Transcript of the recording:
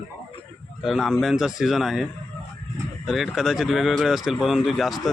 कारण आंब्यांचा सीझन आहे. रेट कदाचित वेगवेगळे असतील, परंतु जास्त.